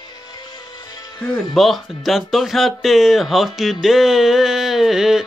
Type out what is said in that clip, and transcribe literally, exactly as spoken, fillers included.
Boh jantung hati hok gede.